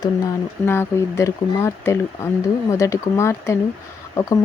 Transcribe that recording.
నాకు ఇద్దరు కుమార్తెలు. అందు మొదటి కుమార్తెను ఒక.